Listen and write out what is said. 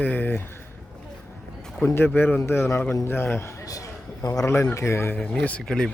கொஞ்சம் பேர் வந்து அதனால் கொஞ்சம் வரல. எனக்கு நியூஸ் கேள்வி.